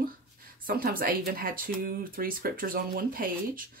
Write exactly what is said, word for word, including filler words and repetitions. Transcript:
Sometimes I even had two, three scriptures on one page.